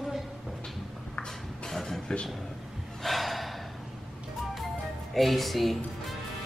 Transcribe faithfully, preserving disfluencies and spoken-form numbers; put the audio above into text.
I've been fishing. A C.